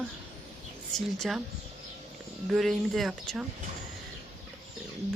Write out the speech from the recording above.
Sileceğim. Böreğimi de yapacağım.